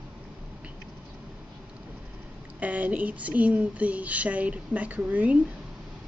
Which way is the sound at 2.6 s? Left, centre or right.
Centre.